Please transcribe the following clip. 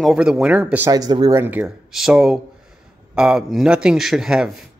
Over the winter besides the rear end gear. So nothing should have